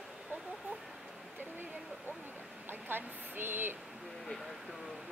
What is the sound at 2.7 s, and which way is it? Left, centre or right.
A woman's voice, right.